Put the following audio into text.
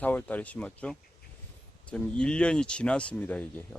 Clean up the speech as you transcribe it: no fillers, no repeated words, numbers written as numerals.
4월 달에 심었죠. 지금 1년이 지났습니다. 이게.